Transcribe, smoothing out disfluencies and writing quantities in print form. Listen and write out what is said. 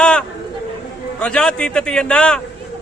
ಪ್ರಜಾತೀತತೆಯನ್ನ.